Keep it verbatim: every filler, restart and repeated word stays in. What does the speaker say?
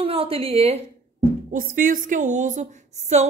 No meu ateliê, os fios que eu uso são